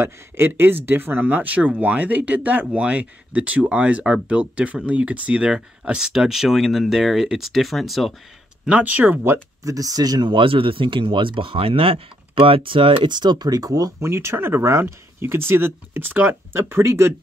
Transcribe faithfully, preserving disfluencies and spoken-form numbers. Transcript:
It is different. I'm not sure why they did that, why the two eyes are built differently. You could see there a stud showing, and then there it's different. So not sure what the decision was or the thinking was behind that, but uh, it's still pretty cool. When you turn it around, you can see that it's got a pretty good